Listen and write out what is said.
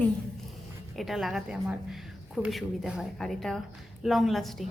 এটা লাগাতে আমার খুবই সুবিধা হয়, আর এটা লং লাস্টিং।